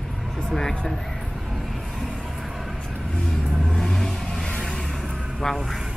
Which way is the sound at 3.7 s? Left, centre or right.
Centre.